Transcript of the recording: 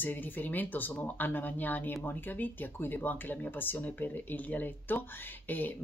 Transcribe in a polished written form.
Di riferimento sono Anna Magnani e Monica Vitti, a cui devo anche la mia passione per il dialetto, e